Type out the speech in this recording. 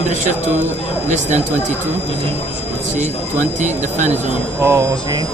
Temperature to less than 22. Let's see, 20. The fan is on. Oh, okay.